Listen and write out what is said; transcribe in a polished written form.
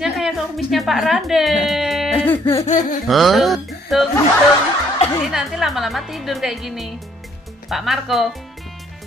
Kayak kumisnya Pak Raden. Tung, tung, tung. Ini nanti lama-lama tidur kayak gini. Pak Marco.